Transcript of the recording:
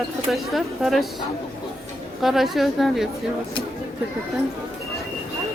Arkadaşlar garajörler yazıyor bakın tepede.